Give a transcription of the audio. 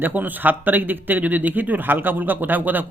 দেখুন 7 তারিখ দিক থেকে যদি দেখি তো হালকা ফুলকা কোথাও কোথাও।